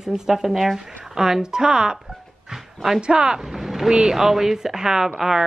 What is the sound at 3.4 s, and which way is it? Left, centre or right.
Speech, centre.